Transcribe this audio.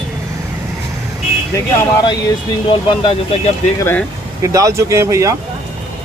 देखिए हमारा ये स्प्रिंग रोल बन रहा है, जैसा कि आप देख रहे हैं कि डाल चुके हैं भैया।